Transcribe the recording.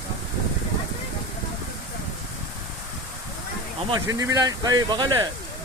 Ama şimdi bilen dayı bak hele.